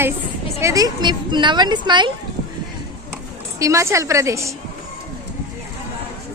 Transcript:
ఏది మీ నవ్వండి, స్మైల్. హిమాచల్ ప్రదేశ్.